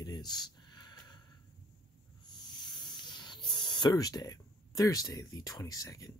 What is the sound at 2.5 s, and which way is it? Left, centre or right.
Snake, centre.